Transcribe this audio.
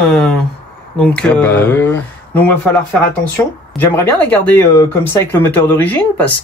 Donc, Ah bah, ouais. Donc va falloir faire attention. J'aimerais bien la garder comme ça avec le moteur d'origine parce